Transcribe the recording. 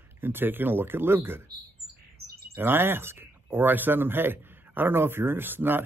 in taking a look at LiveGood? And I ask, or I send them, hey, I don't know if you're interested or not.